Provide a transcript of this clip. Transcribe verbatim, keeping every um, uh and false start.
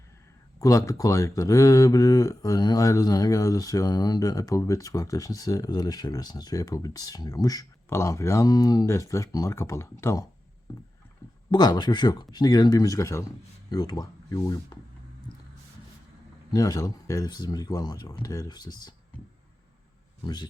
Kulaklık kolaylıkları bir ayarlı bir Apple Beats kulaklıkları için size özelleştirebilirsiniz diyor. Apple Beats için diyormuş. Falan filan. Led flash, bunlar kapalı. Tamam. Bu kadar, başka bir şey yok. Şimdi girelim, bir müzik açalım. YouTube'a. YouTube. Ne açalım? Telifsiz müzik var mı acaba? Telifsiz müzik.